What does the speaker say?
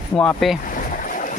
वहाँ पे।